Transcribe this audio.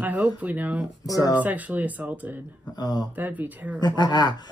I hope we don't. Or sexually assaulted. Oh. That'd be terrible.